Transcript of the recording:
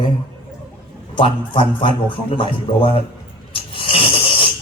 ฟันของเขานั่นหมายถึงแบบว่า